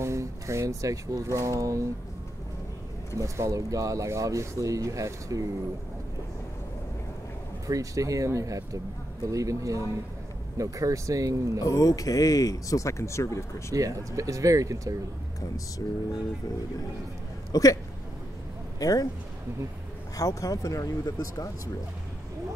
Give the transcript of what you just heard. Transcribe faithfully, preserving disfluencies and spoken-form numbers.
Transsexuals wrong. You must follow God. Like, obviously, you have to preach to Him. You have to believe in Him. No cursing. No. Okay. So it's like conservative Christian. Yeah, it's, it's very conservative. Conservative. Okay. Aaron, Mm-hmm. how confident are you that this God is real?